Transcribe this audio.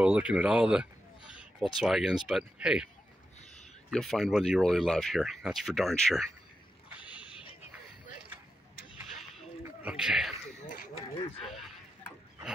Looking at all the Volkswagens, but hey, you'll find one you really love here. That's for darn sure. Okay.